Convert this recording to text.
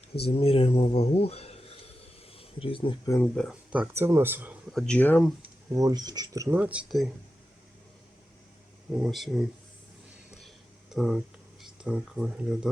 Заміряємо вагу різних ПНБ. Так, це в нас AGM Wolf 14. Ось він. Так, ось так виглядає.